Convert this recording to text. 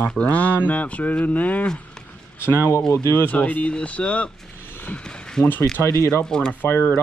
Pop her on. Snaps right in there. So now what we'll do is we'll tidy this up. Once we tidy it up, we're going to fire it